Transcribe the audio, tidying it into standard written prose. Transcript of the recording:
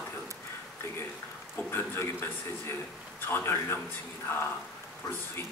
같아요. 되게 보편적인 메시지에 전 연령층이 다 볼 수 있는.